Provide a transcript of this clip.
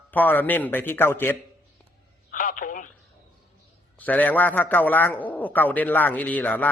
พ่อเน้นไปที่97 ครับผม แสดงว่าถ้าเก้าล่าง โอ้ เก้าเด่นล่างอีหลีล่ะ